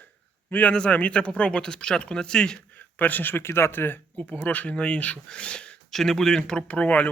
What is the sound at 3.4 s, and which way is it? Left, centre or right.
Speech, left.